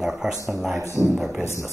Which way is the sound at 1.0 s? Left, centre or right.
Centre.